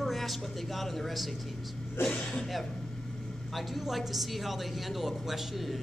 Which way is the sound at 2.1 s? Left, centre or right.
Centre.